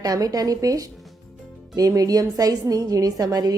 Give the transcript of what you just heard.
ટામેટાની paste, બે medium સાઇઝની ઝીણી સમારેલી.